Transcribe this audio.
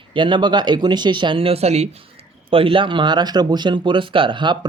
यांना बघा 1996 साली पहिला महाराष्ट्र भूषण पुरस्कार हा.